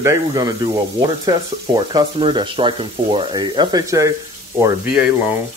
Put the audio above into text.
Today we're going to do a water test for a customer that's striking for a FHA or a VA loan.